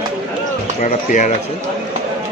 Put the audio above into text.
একটা পেয়ার আছে।